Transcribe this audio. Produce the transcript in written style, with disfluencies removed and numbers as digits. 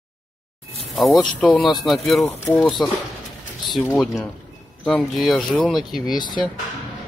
А вот что у нас на первых полосах сегодня. Там, где я жил, на Ки-Весте.